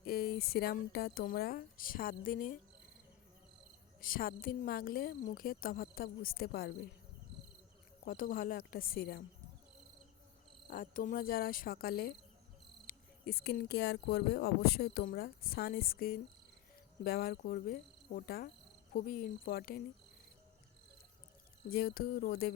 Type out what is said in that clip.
এই সিরামটা তোমরা 7 দিন মাখলে মুখে তফাৎটা বুঝতে পারবে কত ভালো একটা সিরাম। আর তোমরা যারা সকালে স্কিন কেয়ার করবে, অবশ্যই তোমরা সানস্ক্রিন ব্যবহার করবে, ওটা খুবই ইম্পর্টেন্ট, যেহেতু রোদে।